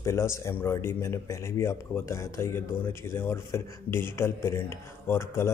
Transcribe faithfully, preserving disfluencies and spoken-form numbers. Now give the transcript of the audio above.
Plus embroidery, मैंने पहले भी आपको बताया था ये दोनों चीज़ें, और फिर डिजिटल प्रिंट और कलर।